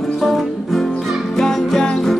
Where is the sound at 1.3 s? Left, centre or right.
Centre.